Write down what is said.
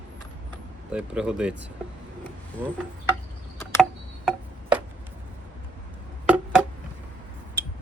Та й пригодиться. Ну.